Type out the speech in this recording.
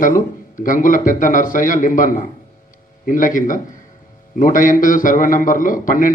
గంగుల పెద్ద నర్సయ్య లింబన్న ఇండ్ల కింద 108 సర్వే నంబర్లో 12.